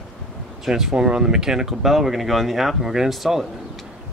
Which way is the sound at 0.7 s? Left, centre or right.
Centre.